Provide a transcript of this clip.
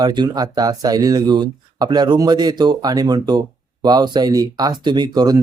अर्जुन आता सायलीला घेऊन आपल्या रूममध्ये येतो आणि म्हणतो, वाव सायली, आज तुम्ही करून.